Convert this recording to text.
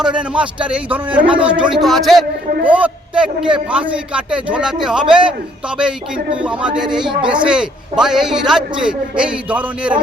ধরনের মাস্টার, এই ধরনের মানুষ জড়িত আছে, প্রত্যেককে ফাঁসি কাটে ঝোলাতে হবে। তবেই কিন্তু আমাদের এই দেশে বা এই রাজ্যে এই ধরনের।